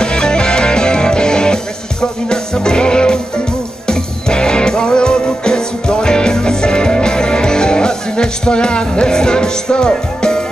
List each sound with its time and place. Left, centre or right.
0.0 s music: left